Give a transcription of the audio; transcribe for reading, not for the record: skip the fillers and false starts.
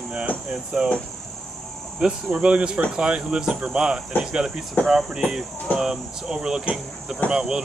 That. And so we're building this for a client who lives in Vermont, and he's got a piece of property overlooking the Vermont wilderness.